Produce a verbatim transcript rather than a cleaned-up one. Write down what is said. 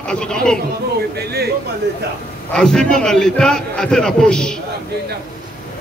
Azwaka mbongo, azwi mbongo ya leta, atie na poche.